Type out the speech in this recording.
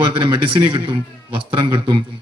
തന്നെ മെഡിസിന് കിട്ടും, വസ്ത്രം കിട്ടും.